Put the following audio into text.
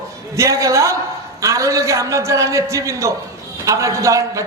দিয়ে গেলাম। আর ওই লোকে আপনার যারা নেতৃবৃন্দ, আপনার একটু দাঁড়ান।